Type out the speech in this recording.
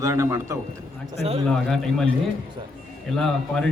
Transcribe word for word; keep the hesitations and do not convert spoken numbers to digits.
ಸುಧಾರಣೆ ಮಾಡ್ತಾ ಹೋಗ್ತೇನೆ. ಆಗ್ತಾ ಇರಲಿಲ್ಲ ಆಗ ಟೈಮಲ್ಲಿ ಎಲ್ಲ. ಫಾರಿನ್.